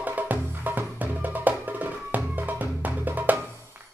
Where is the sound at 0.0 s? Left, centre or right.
Right.